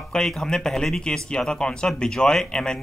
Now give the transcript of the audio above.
आपका एक हमने पहले भी केस किया था, कौन सा, बिजॉय MNU।